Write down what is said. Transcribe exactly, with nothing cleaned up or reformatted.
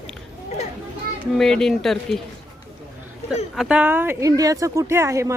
Made in Turkey. तर आता इंडियाचं कुठे आहे मला?